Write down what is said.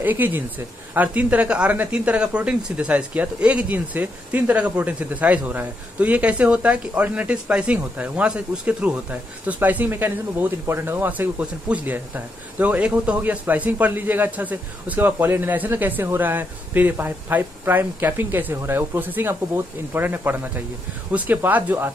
एक ही जीन से, और तीन तरह का आरएनए तीन तरह का प्रोटीन सिंथेसाइज किया, तो एक जीन से तीन तरह का प्रोटीन सिंथेसाइज हो रहा है। तो ये कैसे होता है कि ऑल्टरनेटिव स्प्लाइसिंग होता है, वहां से उसके थ्रू होता है। तो स्प्लाइसिंग मैकेनिज्म बहुत इंपॉर्टेंट है, वहां से भी क्वेश्चन पूछ लिया जाता है। तो एक तो हो गया स्प्लाइसिंग पढ़ लीजिएगा अच्छा से, उसके बाद पॉलीएडेनाइलेशन कैसे हो रहा है, फिर 5 प्राइम कैपिंग कैसे हो रहा है, वो प्रोसेसिंग आपको बहुत इंपॉर्टेंट है, पढ़ना चाहिए। उसके बाद जो आता